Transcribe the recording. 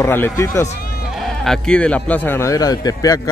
Corraletitas aquí de la Plaza Ganadera de Tepeaca.